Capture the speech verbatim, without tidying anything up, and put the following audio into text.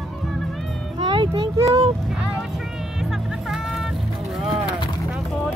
Hi, thank you. Hi, trees up to the front. All right.